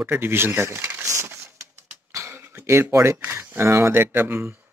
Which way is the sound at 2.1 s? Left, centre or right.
Right.